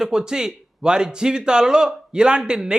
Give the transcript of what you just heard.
వచ్చి వారి జీవితాలలో ఇలాంటి.